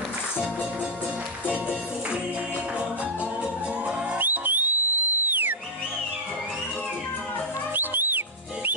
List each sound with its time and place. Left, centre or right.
4.2 s music: right
7.7 s music: right